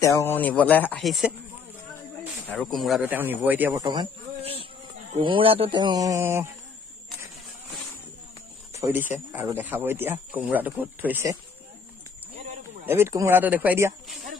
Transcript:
তেওঁ নিবলৈ আহিছে আৰু কোমোৰাটো তেওঁ নিব এতিয়া বৰ্তমান। কোমোৰাটো তেওঁ থৈ দিছে আৰু দেখাব এতিয়া কোমোৰাটো ক'ত থৈছে। ডেভিড, কোমোৰাটো দেখুৱাই দিয়া।